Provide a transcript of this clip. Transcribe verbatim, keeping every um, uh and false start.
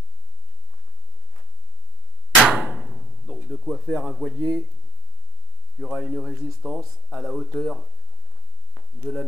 Donc de quoi faire un voilier qui aura une résistance à la hauteur de la